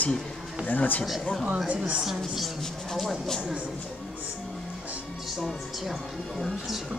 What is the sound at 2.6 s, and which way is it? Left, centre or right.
Speech, centre.